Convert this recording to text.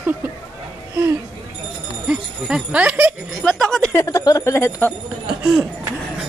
Ba't ako tinuturo nito?